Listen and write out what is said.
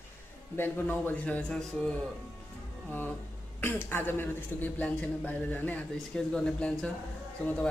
बिहानको 9 बजिसकेको छ। सो आज मेरो त्यस्तो केही प्लान छैन बाहिर जाने, आज स्केच गर्ने प्लान छ। सो म तपाईँ।